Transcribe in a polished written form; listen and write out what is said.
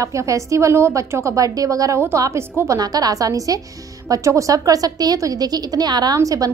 आपके यहाँ फेस्टिवल हो, बच्चों का बर्थडे वगैरह हो, तो आप इसको बनाकर आसानी से बच्चों को सर्व कर सकते हैं। तो ये देखिए इतने आराम से बन।